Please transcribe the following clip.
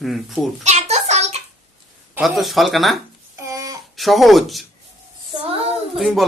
Foot. এত সলকা। কত সলকা না? সহজ। তুমি বলো।